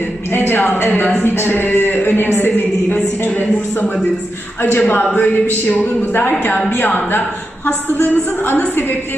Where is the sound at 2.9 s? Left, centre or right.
Left.